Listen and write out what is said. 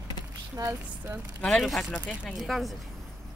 Schnellsten. Ma net upassen, okay? Déi ganz.